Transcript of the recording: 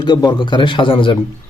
বর্গাকারে সাজানো যাবে।